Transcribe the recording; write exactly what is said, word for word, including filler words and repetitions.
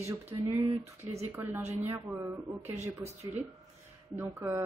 J'ai obtenu toutes les écoles d'ingénieurs euh, auxquelles j'ai postulé. Donc euh,